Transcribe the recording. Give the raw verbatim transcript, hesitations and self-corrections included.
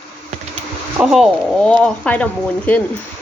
โอ้โห ไพ่ The Moon ขึ้น